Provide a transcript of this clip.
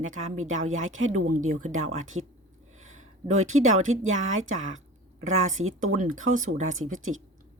นะคะ มีดาวย้ายแค่ดวงเดียวคือดาวอาทิตย์ โดยที่ดาวอาทิตย์ย้ายจากราศีตุลเข้าสู่ราศีพิจิก